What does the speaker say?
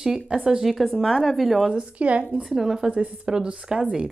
Essas dicas maravilhosas que é ensinando a fazer esses produtos caseiros.